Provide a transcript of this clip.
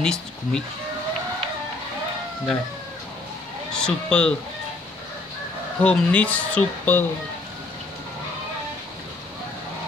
Của Mỹ. Đây, Super Home Super.